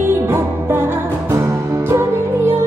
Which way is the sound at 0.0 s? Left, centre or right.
Right.